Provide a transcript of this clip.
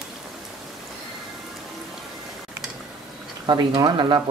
வதக்கிக்கோங்க நல்லா.